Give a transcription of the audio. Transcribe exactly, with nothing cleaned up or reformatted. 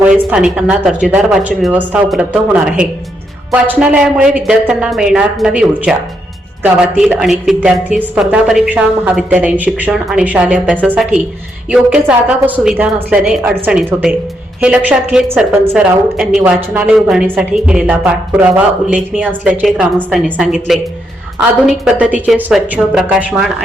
स्थानिकांना दर्जेदार वाचन व्यवस्था उपलब्ध होणार आहे. वाचनालयामुळे विद्यार्थ्यांना मिळणार नवी ऊर्जा. गावातील अनेक विद्यार्थी स्पर्धा परीक्षा, महाविद्यालयीन शिक्षण आणि शालेय अभ्यासासाठी योग्य जागा व सुविधा नसल्याने अडचणीत होते. हे लक्षात घेत सरपंच राऊत यांनी वाचनालय उभारणीसाठी केलेला पाठपुरावा उल्लेखनीय असल्याचे ग्रामस्थांनी सांगितले. आधुनिक पद्धतीचे स्वच्छ, प्रकाशमान.